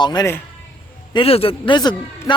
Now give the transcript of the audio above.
นะเนี่ย นี่รู้สึก